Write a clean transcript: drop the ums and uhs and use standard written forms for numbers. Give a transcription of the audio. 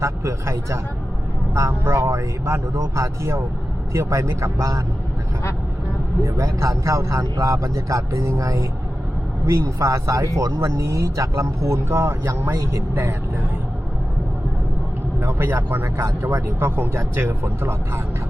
ทักเผื่อใครจะ ตามรอยบ้านโดโดพาเที่ยวเที่ยวไปไม่กลับบ้านนะครับ เดี๋ยวแวะทานข้าวทานปลาบรรยากาศเป็นยังไง วิ่งฝ่าสายฝนวันนี้จากลำพูนก็ยังไม่เห็นแดดเลย แล้วพยากรณ์อากาศก็ว่าเดี๋ยวก็คงจะเจอฝนตลอดทางครับ